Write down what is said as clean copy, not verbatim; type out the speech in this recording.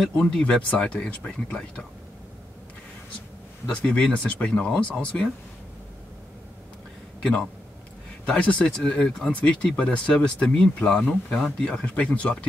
Und die Webseite entsprechend gleich da. Dass wir wählen das entsprechend noch aus, auswählen. Genau. Da ist es jetzt ganz wichtig bei der Service-Terminplanung, ja, die auch entsprechend zu aktivieren.